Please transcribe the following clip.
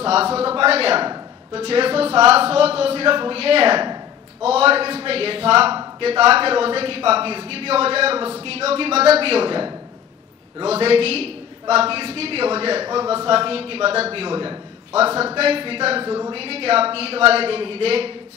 700 तो पड़ गया, तो 600-700 तो सिर्फ ये है। और इसमें यह था कि ताकि रोज़े की पाकीज़गी भी हो जाए और मस्कीनों की मदद भी हो जाए, रोज़े की पाकीज़गी भी हो जाए और मसाकीन की मदद भी हो जाए। और सदका फितर ज़रूरी नहीं कि आप ईद वाले दिन ही दें।